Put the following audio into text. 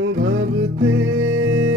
ভাবতে।